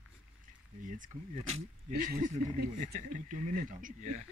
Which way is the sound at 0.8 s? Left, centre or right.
Right.